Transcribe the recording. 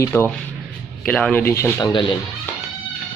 Dito, kailangan nyo din siyang tanggalin.